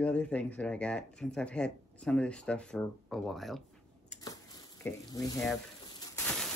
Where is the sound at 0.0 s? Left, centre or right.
Centre.